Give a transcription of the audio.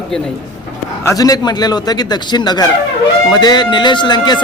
योग्य नाही. अजून एक म्हटलेलं होतं की दक्षिण नगर मध्ये निलेश लंके.